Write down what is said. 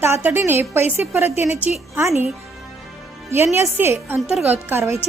तातडीने पैसे परत देण्याची आणि NSA अंतर्गत कारवाईची.